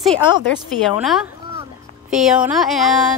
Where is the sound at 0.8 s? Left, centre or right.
Centre.